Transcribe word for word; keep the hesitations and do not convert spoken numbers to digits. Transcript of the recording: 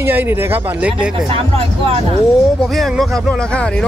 ใหญ่นี่เลยครับบ้านเล็กๆเนี่ย สามร้อยกว่า โอ้บ่แพงเนาะครับเนาะราคานี่เนาะ